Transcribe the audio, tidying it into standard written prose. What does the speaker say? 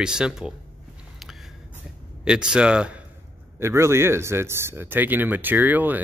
Simple. It really is. It's taking a material.